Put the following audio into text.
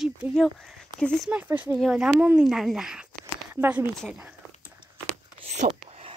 Video, because this is my first video and I'm only 9.5. I'm about to be 10. So.